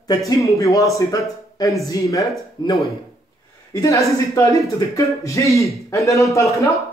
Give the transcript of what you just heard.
تتم بواسطة أنزيمات نوعية. إذن عزيزي الطالب، تذكر جيد أننا انطلقنا.